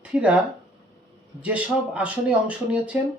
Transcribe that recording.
প্রার্থীরা যেসব আসনে অংশ নিয়েছেন।